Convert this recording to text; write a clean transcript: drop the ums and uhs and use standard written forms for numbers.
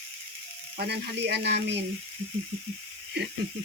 Pananghalian namin.